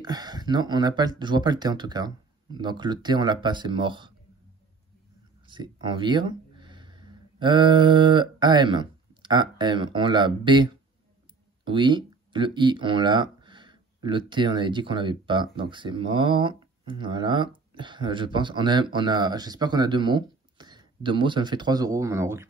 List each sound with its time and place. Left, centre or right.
0.0 s speech: centre
5.5 s speech: centre